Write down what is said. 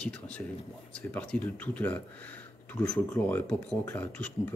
Titre, ça fait partie de tout le folklore pop rock, là, tout ce qu'on peut.